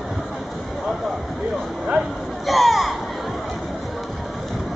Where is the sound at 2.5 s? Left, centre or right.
Centre.